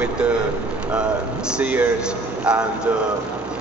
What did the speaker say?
With the Sears and.